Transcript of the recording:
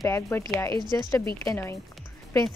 back, but yeah, it's just a bit annoying. Princess.